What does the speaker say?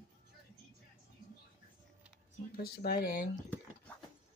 Push the bud in.